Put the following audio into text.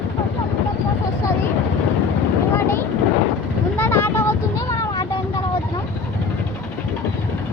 కొంచెం ముందర బస్ వస్తుంది. ఇంకోటి ముందర ఆటో అవుతుంది, మనం ఆటో వెనకాల పోతున్నాం.